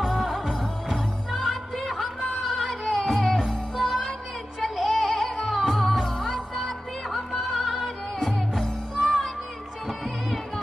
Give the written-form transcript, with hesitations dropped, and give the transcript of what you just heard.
साथ हमारे कौन चलेगा, साथ हमारे कौन चलेगा।